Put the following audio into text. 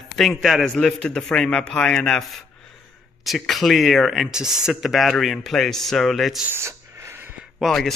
I think that has lifted the frame up high enough to clear and to sit the battery in place. So let's, well, I guess